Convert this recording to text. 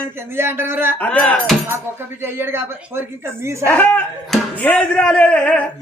ఎందుకు అంటున్నారా? నాకు ఒక్క బిడ్డ అయ్యాడు కాబట్టి కోరిక ఇంకా మీ ఏది రాలేదే.